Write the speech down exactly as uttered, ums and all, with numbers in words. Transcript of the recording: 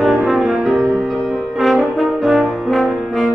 (no speech)